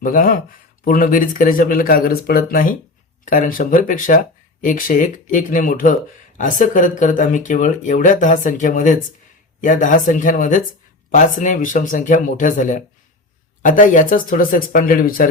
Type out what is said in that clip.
बघा हां, पूर्ण बेरीज करायची आपल्याला का गरज पडत नाही? कारण 100पेक्षा 101 एकने मोठं. असं करत करत आम्ही केवळ एवढ्या 10 संख्येमध्येच, या 10 संख्यांमध्येच 5ने विषम संख्या मोठ्या झाल्या. आता याचाच थोडासा एक्सपांडेड विचार.